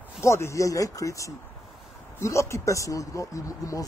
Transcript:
God dey hear you, na him create you. You no kill person, you must.